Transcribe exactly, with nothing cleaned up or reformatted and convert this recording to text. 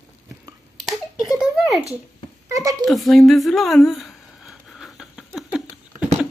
E cadê o verde? Ah, tá aqui. Tá saindo desse lado.